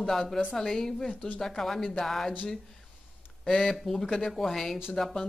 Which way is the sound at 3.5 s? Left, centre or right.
Centre.